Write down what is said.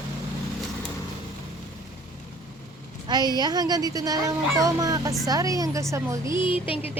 Ayan, hanggang dito na lamang po mga kasari. Hanggang sa muli. Thank you.